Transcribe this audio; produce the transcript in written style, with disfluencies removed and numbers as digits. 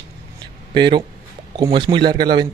Pero como es muy larga la ventana,